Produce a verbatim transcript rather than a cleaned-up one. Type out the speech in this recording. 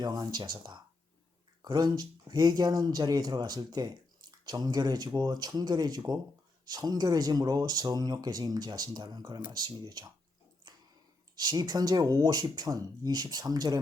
신령한 제사다. 그런 회개하는 자리에 들어갔을 때 정결해지고 청결해지고 성결해짐으로 성령께서 임재하신다는 그런 말씀이 되죠. 시편 제오십 편 이십삼 절의.